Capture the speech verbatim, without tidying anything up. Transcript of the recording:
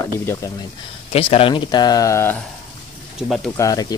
Di video yang lain. Oke, sekarang ini kita cuba tukar.